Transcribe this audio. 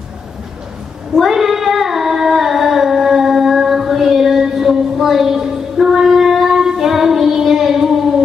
وللآخرة خير لك من.